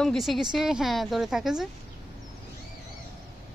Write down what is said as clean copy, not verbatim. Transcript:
গিসি গিসি হ্যাঁ ধরে থাকে যে।